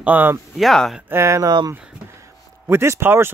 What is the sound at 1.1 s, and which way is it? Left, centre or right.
Speech, right.